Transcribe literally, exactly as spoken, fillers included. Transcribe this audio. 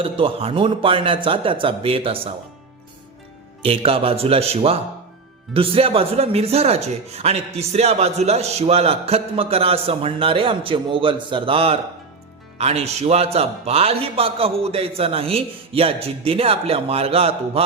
तो हाणून पाडण्याचा त्याचा बेत असावा. एका बाजूला शिवा, दुसऱ्या बाजूला मिर्झा राजे आणि तिसऱ्या बाजूला शिवाला खत्म करा असं म्हणणारे आमचे मोगल सरदार. आणि शिवाचा बालही बाका होऊ द्यायचा नाही या जिद्दीने आपल्या मार्गात उभा.